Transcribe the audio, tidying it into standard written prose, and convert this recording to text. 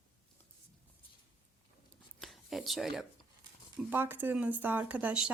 Evet, şöyle baktığımızda arkadaşlar.